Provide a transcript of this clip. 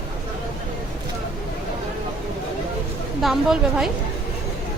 দাম বলবে ভাই?